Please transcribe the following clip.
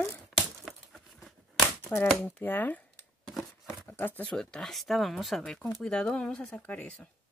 Para limpiar. Acá está su trasta. Vamos a ver, con cuidado vamos a sacar eso.